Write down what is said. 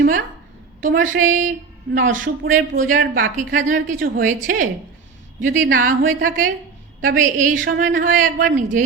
মা, তোমার সেই নরসুপুরের প্রজার বাকি খাজনার কিছু হয়েছে? যদি না হয়ে থাকে তবে এই সময় না হয় একবার নিজেই।